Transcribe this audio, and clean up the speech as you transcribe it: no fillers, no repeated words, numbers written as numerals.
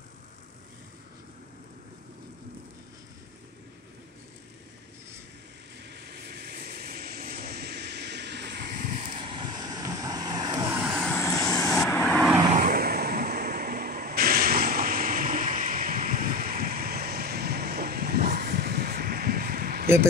Βλέπετε.